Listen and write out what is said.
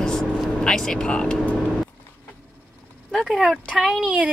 I say pop. Look at how tiny it